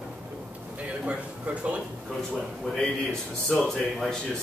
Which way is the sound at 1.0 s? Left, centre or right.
Centre.